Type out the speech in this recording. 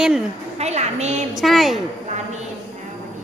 น ให้หลานเนน ใช่ หลานเนน